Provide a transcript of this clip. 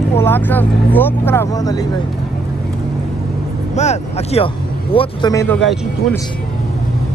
O polaco já louco gravando ali, velho. Mano, aqui, ó. O outro também do Gaijin Tunes.